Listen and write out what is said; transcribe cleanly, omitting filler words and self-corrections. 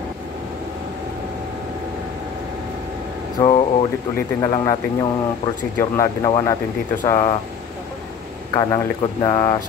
So ulit-ulitin na lang natin yung procedure na ginawa natin dito sa kanang likod na.